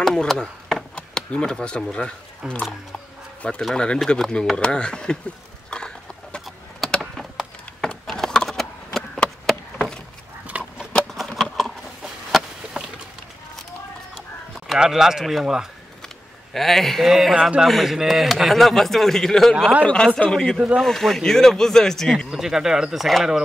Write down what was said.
நானும் மூடுறேன், நீ மட்டும் ஃபாஸ்ட்டாக மூடுற. பார்த்தல, நான் 2 கப் எத்துமே மூடுறேன். யார் லாஸ்ட் முடியுங்களா? ஏய், நான் தான் மச்சினே. நான் தான் ஃபர்ஸ்ட் முடிக்கணும். லாஸ்டா முடிக்கணும். இது நான் புதுசா வச்சுக்க. கொஞ்சம் கரெக்டாக அடுத்த செகண்ட்.